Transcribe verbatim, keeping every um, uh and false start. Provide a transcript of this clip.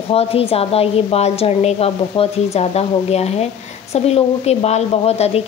बहुत ही ज़्यादा ये बाल झड़ने का बहुत ही ज़्यादा हो गया है। सभी लोगों के बाल बहुत अधिक।